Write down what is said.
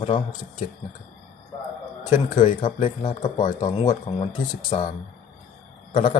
2567 นะครับ เช่นเคยครับเลขรหัสก็ปล่อยต่องวดของวันที่ 13 กรก